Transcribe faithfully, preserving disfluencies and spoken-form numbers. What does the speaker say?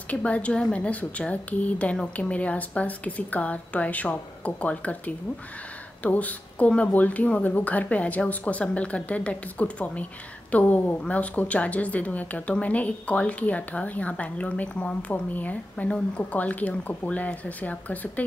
उसके बाद जो है मैंने सोचा कि then okay, मेरे आसपास किसी car toy shop को कॉल करती हूँ, तो उसको मैं बोलती हूँ अगर वो घर पे आ जाए, उसको असेंबल कर दे, that is good for me, तो मैं उसको चार्जेस दे दूँ या क्या। तो मैंने एक कॉल किया था, यहाँ बैंगलोर में एक mom for me है, मैंने उनको कॉल किया, उनको बोला ऐसे ऐसे आप कर सकते हैं।